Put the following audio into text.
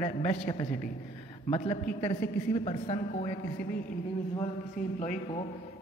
best capacity. मतलब कि एक तरह से किसी भी पर्सन को या किसी भी इंडिविजुअल, किसी एम्प्लॉय को।